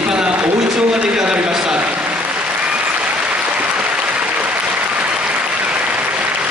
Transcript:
派な大イチョウが出来上がりました。